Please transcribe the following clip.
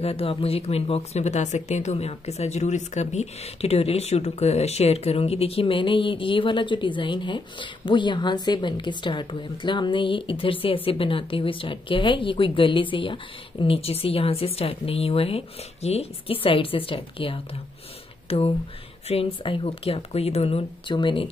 तो आप मुझे कमेंट बॉक्स में बता सकते हैं, तो मैं आपके साथ ज़रूर इसका भी ट्यूटोरियल शेयर करूंगी। देखिए मैंने ये वाला जो डिज़ाइन है वो यहाँ से बन के स्टार्ट हुआ है, मतलब हमने ये इधर से ऐसे बनाते हुए स्टार्ट किया है, ये कोई गले से या नीचे से यहाँ से स्टार्ट नहीं हुआ है, ये इसकी साइड से स्टार्ट किया था। तो friends I hope कि आपको ये दोनों जो मैंने